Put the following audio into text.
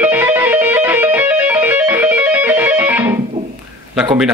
La combinación.